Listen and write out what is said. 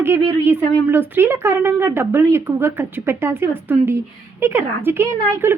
వీరు ఈ సమయంలో స్త్రీల కారణంగా డబ్బులను ఎక్కువగా ఖర్చు పెట్టాల్సి వస్తుంది. ఇక రాజకీయ నాయకులు.